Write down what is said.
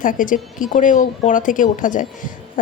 থাকে যে কী করে ও পড়া থেকে ওঠা যায়।